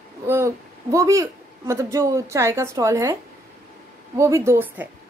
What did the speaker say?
वो भी मतलब जो चाय का स्टॉल है वो भी दोस्त है।